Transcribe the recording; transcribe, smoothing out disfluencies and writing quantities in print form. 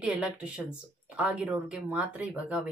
Electricians ಆಗಿರೋರಿಗೆ ಮಾತ್ರ ಇವಾಗ.